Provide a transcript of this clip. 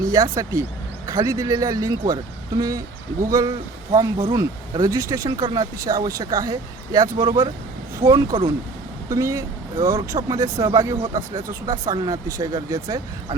यासाठी खाली दिलेल्या लिंकवर तुम्ही गुगल फॉर्म भरून रजिस्ट्रेशन करणं अतिशय आवश्यक आहे. याचबरोबर फोन करून तुम्ही वर्कशॉपमध्ये सहभागी होत असल्याचं सुद्धा सांगणं अतिशय गरजेचं आहे. आणि